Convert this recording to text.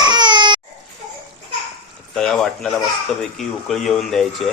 आता या वाटणाला मस्तपैकी उकळी येऊन द्यायची आहे.